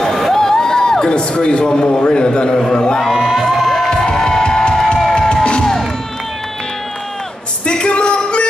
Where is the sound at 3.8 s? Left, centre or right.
Left.